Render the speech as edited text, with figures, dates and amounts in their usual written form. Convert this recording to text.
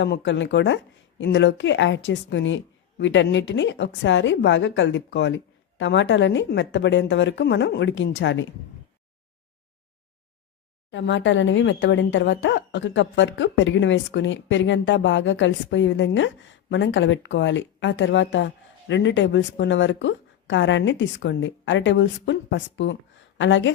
ముక్కల్ని కూడా ఇందులోకి యాడ్ చేసుకుని వీటన్నిటిని ఒకసారి బాగా కలిదిప్పుకోవాలి. టమాటాలని మెత్తబడేంత వరకు మనం ఉడికించాలి. టమాటాలు అనేవి మెత్తబడిన తర్వాత ఒక కప్ వరకు పెరుగును వేసుకుని పెరుగంతా బాగా కలిసిపోయే విధంగా మనం కలబెట్టుకోవాలి. ఆ తర్వాత 2 టేబుల్ స్పూన్ల వరకు కారాన్ని తీసుకోండి. అర టేబుల్ స్పూన్ పసుపు, అలాగే.